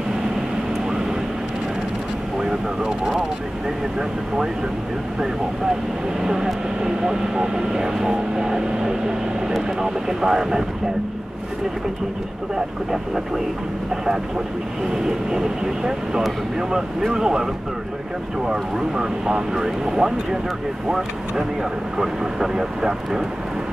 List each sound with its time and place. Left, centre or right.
2.3 s vehicle: centre
6.2 s speech: centre
12.5 s speech: centre
15.0 s speech: centre
21.9 s speech: centre